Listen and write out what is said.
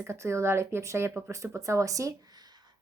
Sekatują dalej, pieprzę je po prostu po całości.